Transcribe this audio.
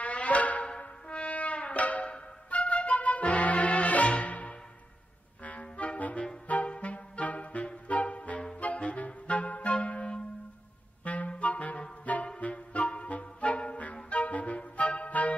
(no speech)